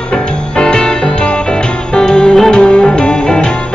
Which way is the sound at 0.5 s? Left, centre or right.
Left.